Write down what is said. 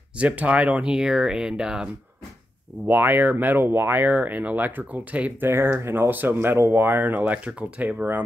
Zip tied on here, and wire, metal wire and electrical tape there, and also metal wire and electrical tape around.